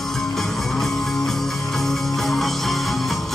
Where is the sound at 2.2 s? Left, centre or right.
Centre.